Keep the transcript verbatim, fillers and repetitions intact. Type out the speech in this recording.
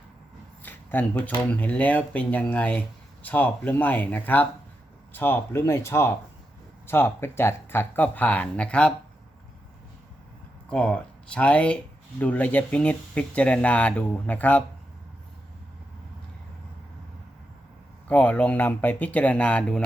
ท่านผู้ชมเห็นแล้วเป็นยังไงชอบหรือไม่นะครับ ชอบหรือไม่ชอบ ชอบก็จัดขัดก็ผ่านนะครับ ก็ใช้ดุลยพินิจพิจารณาดูนะครับ ก็ลองนำไปพิจารณาดู